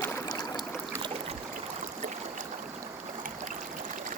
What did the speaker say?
(no speech)